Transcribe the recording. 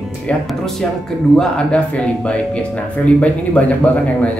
Gitu ya. Terus yang kedua ada Velibyte guys. Nah, Velibyte ini banyak banget yang nanya.